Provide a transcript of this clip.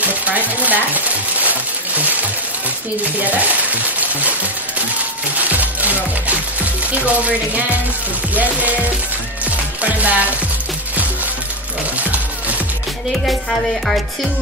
The front and the back. Squeeze it together and roll it down. You go over it again, squeeze the edges, front and back, roll it down. And there you guys have it, our two